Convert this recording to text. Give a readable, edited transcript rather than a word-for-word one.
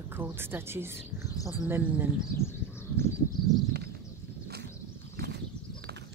Called Statues of Memnon.